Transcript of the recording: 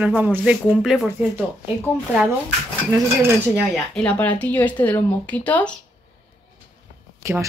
Nos vamos de cumple, por cierto, he comprado, no sé si os lo he enseñado ya, el aparatillo este de los mosquitos, que va.